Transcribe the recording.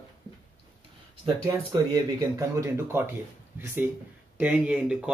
So the tan square A we can convert into cot A. You see, tan A into cot.